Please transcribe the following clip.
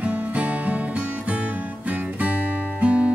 (no speech)